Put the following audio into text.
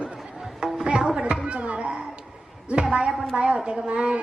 लय अवघड आहे तुमचं महाराज. जुन्या बाया पण बाया होत्या का माय.